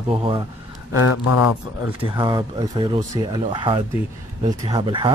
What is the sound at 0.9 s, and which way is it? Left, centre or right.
Speech, left.